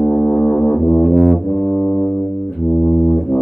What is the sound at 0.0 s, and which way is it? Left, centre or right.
Music, centre.